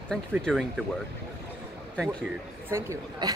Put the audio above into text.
Thank you for doing the work. Thank you. Thank you.